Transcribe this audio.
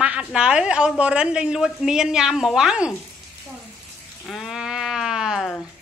ម៉ាក់អត់នៅអូនបូរិនលេងលួចមានញ៉ាំហ្មងអើ។